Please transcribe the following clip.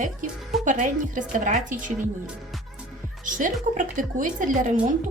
Попередніх реставрацій чи вінілів. Широко практикується для ремонту.